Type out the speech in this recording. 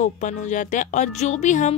open हो जाता है और जो भी हम